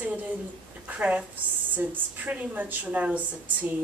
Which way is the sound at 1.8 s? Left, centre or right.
Right.